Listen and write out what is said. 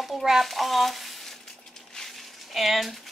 Bubble wrap off, and